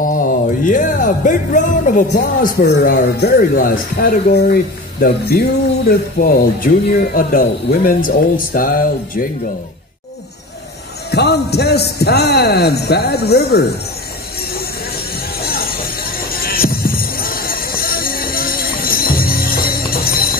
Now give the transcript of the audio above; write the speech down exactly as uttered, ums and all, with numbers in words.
Oh, yeah, big round of applause for our very last category, the beautiful junior adult women's old style jingle. Contest time, Bad River.